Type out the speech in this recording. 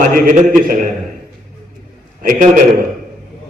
माझी विनंती सगळ्यांना, ऐकाल काय बाबा?